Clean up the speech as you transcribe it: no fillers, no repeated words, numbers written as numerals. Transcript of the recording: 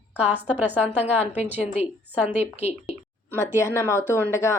కాస్త ప్రశాంతంగా అనిపించింది సందీప్కి. మధ్యాహ్నం అవుతూ ఉండగా.